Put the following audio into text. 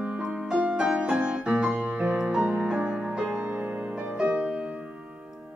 (no speech)